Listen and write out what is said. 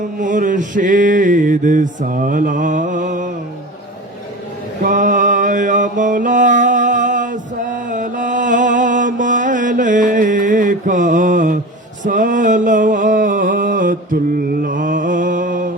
মুর্শিদ সালাম কায়া মৌলা সালাম আলাইকা সালাওয়াতুল্লাহ।